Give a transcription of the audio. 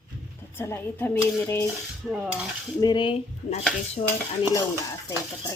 तर चला, इथं मी मिरे, नागकेशर आणि लवंगा असं एकत्र.